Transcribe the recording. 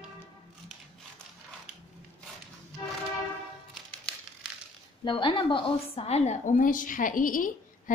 لو أنا بقص على قماش حقيقي.